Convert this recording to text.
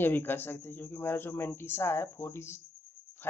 अभी कर सकते, क्योंकि मेरा जो मेंटिसा है 4 डिजिट।